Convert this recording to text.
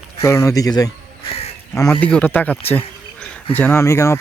চলুন ওদিকে যাই। আমার দিকে ওরা তাকাচ্ছে যেন আমি কেন।